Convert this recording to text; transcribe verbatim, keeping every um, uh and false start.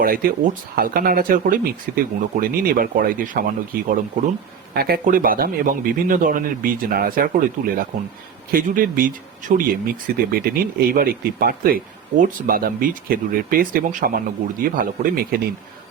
কড়াইতে ওটস হালকা নাড়াচাড়া করে মিক্সিতে গুঁড়ো করে নিন। এবার কড়াইতে সামান্য ঘি গরম করুন। এক এক করে বাদাম এবং বিভিন্ন ধরনের বীজ নাড়াচাড়া করে তুলে রাখুন। খেজুরের বীজ ছড়িয়ে মিক্সিতে বেটে নিন। এইবার একটি পাত্রে ওটস, বাদাম বীজ, খেজুরের পেস্ট এবং সামান্য গুড় দিয়ে ভালো করে মেখে নিন।